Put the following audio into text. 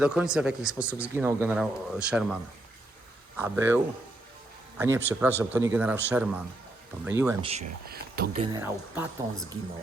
Do końca, w jaki sposób zginął generał Sherman. A był? A nie, przepraszam, to nie generał Sherman. Pomyliłem się. To generał Patton zginął.